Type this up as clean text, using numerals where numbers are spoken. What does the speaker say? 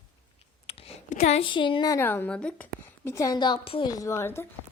Bir tane şirinler almadık. Bir tane daha Puyuz vardı.